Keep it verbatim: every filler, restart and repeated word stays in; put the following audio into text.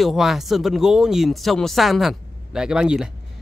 Điều hòa, sơn vân gỗ nhìn trông nó sang hẳn. Đấy, các bác nhìn này.